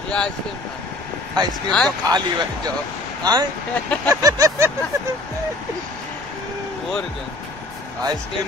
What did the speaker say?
ये आइसक्रीम खा। आइसक्रीम तो खा ली भाई जो। और क्या? आइसक्रीम।